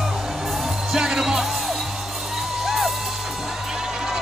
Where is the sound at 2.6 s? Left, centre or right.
Centre.